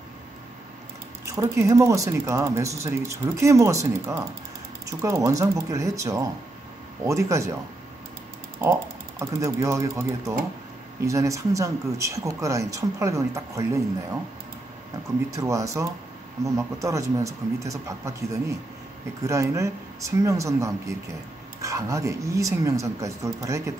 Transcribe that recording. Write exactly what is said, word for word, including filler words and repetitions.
저렇게 해먹었으니까, 매수 세력이 저렇게 해먹었으니까 주가가 원상복귀를 했죠. 어디까지요? 어? 아, 근데 묘하게 거기에 또 이전에 상장 그 최고가 라인 천팔백 원이 딱 걸려 있네요. 그 밑으로 와서 한번 맞고 떨어지면서 그 밑에서 박박 기더니 그 라인을 생명선과 함께 이렇게 강하게 이 생명선까지 돌파를 했기